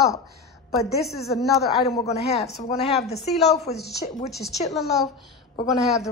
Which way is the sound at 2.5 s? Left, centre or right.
Left.